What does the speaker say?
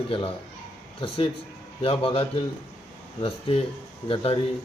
केला. तसेच या भागातील रस्ते, गटारी.